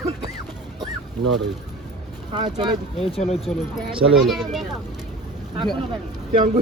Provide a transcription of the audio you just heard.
ನೋಡ್ರಿ. ಹಾ, ಚಲೋ ಐತಿ. ಏ, ಚಲೋ ಚಲೋ. ಚಲೋ ಇಲ್ಲ.